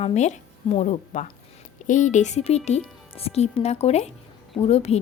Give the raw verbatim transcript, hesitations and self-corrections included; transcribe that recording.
আমের মোরব্বা। এই রেসিপিটি স্কিপ না করে পুরো।